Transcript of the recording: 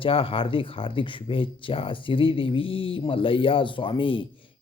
हार्दिक हार्दिक शुभेच्छा. श्रीदेवी मल्लय्या स्वामी.